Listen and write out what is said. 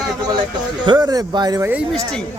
আরে বাইরে ভাই, এই মিষ্টি।